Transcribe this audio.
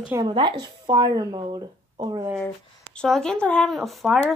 Camera. That is fire mode over there. So again, they're having a fire.